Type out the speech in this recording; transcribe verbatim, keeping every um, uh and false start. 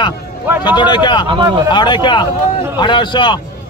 সতেরো টাকা, আট টাকা, আঠারোশো।